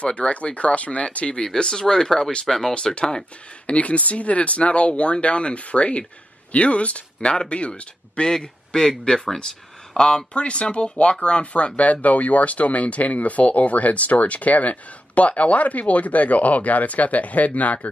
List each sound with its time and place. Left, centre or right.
0.0 s speech: left
1.3 s speech: centre
2.7 s speech: left